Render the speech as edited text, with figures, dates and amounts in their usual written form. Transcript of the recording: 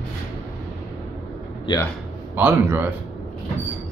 Yeah, bottom drive.